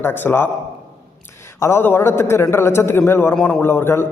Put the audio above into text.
Tax லா. அதாவது வருடத்துக்கு 2.5 லட்சத்துக்கு மேல் வருமானம் உள்ளவர்கள்.